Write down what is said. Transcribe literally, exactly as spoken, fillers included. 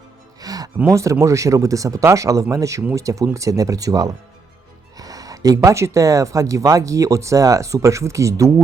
Монстр може ще робити саботаж, але в мене чомусь ця функція не працювала. Як бачите, в Хагі Вагі оця супершвидкість дуже.